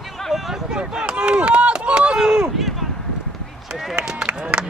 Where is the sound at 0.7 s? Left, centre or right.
Centre.